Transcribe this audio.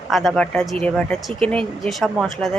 আদা বাটা, জিরে বাটা, চিকেনে যেসব মশলা দেয়।